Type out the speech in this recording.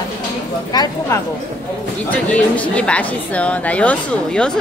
깔끔하고 이쪽이 음식이 맛있어. 나 여수.